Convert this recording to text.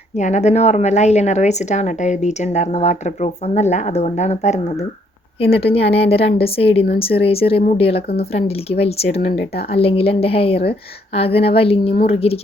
ഞാനത് normal eyeliner വെച്ചിട്ടാണ് കേട്ടോ എഴുതിയിട്ടുണ്ടായിരുന്നത്, വാട്ടർ പ്രൂഫ് ഒന്നല്ല, അതുകൊണ്ടാണ് പരന്നത്. എന്നിട്ട് ഞാൻ എന്റെ രണ്ട് സൈഡിൽ നിന്നും ചെറിയ ചെറിയ മുടികളൊക്കെ ഒന്ന് ഫ്രണ്ടിലേക്ക് വലിച്ചിടുന്നുണ്ട് കേട്ടോ. അല്ലെങ്കിൽ എന്റെ ഹെയർ ആകെ വലിഞ്ഞ് മുറുകിയിരിക്കും.